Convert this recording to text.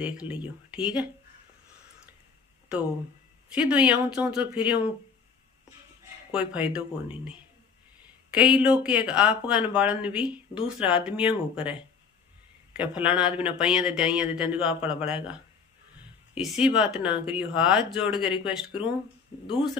देख लियो, ठीक है। तो सीधो यहाँ ऊंचो ऊंचो फिरियो कोई फायदो कोनी। नहीं। कई लोग के आपका न बालन भी दूसरा आदमी को करे के फलाना आदमी ने पाइया दे दिया, दे दिया, आप वाला बढ़ेगा। इसी बात ना करियो, हाथ जोड़ के रिक्वेस्ट करूं, दूसरा।